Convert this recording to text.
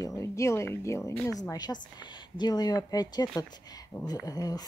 Делаю, делаю, делаю. Не знаю. Сейчас делаю опять этот.